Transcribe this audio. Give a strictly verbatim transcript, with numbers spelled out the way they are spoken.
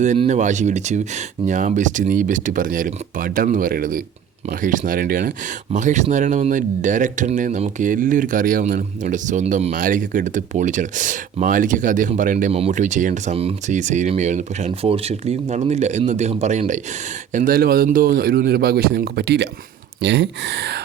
തന്നെ വാശി പിടിച്ച് ഞാൻ ബെസ്റ്റ് നീ ബെസ്റ്റ് പറഞ്ഞാലും പടം എന്ന് പറയുന്നത് മഹേഷ് നാരായണയാണ്. മഹേഷ് നാരായണ എന്ന ഡയറക്ടറിനെ നമുക്ക് എല്ലാവർക്കും അറിയാവുന്നതാണ്. നമ്മുടെ സ്വന്തം മാലിക്കൊക്കെ എടുത്ത് പൊളിച്ചത്. മാലിക്കൊക്കെ അദ്ദേഹം പറയേണ്ടത് മമ്മൂട്ടി ചെയ്യേണ്ട സം സിനിമയായിരുന്നു. പക്ഷേ അൺഫോർച്ചുനേറ്റ്ലി നടന്നില്ല എന്ന് അദ്ദേഹം പറയണ്ടായി. എന്തായാലും അതെന്തോ ഒരു നിർഭാഗ്യവശാൽ നമുക്ക് പറ്റിയില്ല. ഏ.